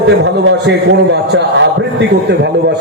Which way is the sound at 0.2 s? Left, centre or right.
Right.